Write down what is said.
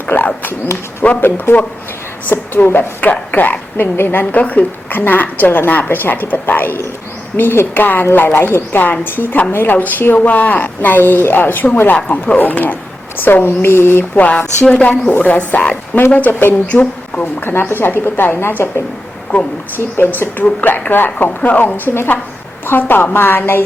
กล่าวถึงว่าเป็นพวกศัตรูแบบกระกระหนึ่งในนั้นก็คือคณะจลนาประชาธิปไตย มีเหตุการณ์หลาย ๆ เหตุการณ์ที่ทำให้เราเชื่อว่าในช่วงเวลาของพระองค์เนี่ยทรงมีความเชื่อด้านโหราศาสตร์ ไม่ว่าจะเป็นยุคกลุ่มคณะประชาธิปไตยน่าจะเป็นกลุ่มที่เป็นศัตรูกระกระของพระองค์ใช่ไหมคะพอต่อมาใน